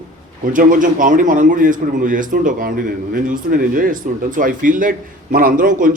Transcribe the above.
కొంచెం కొంచెం కామెడీ మనం కూడా చేసుకుంటే, ఇప్పుడు నువ్వు చేస్తుంటావు కామెడీ, నేను చూస్తుంటే నేను ఎంజాయ్ చేస్తూ ఉంటాను. So I feel that మన అందరం కొంచెం.